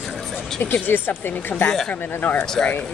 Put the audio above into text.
Kind of thing, too. It gives you something to come back from in an arc, right?